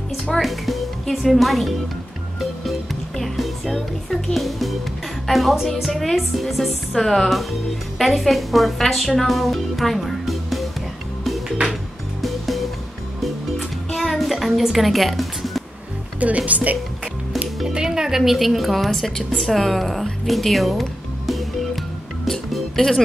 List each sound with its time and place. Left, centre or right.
0.3 s speech: centre
3.2 s speech: centre
12.2 s music: centre
13.9 s music: centre
16.2 s speech: right
17.7 s speech: centre
18.9 s speech: centre
22.3 s music: centre